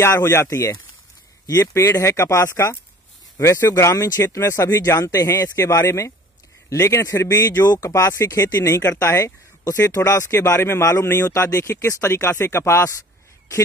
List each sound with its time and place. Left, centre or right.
0.0 s speech: left
4.4 s speech: left
7.6 s speech: left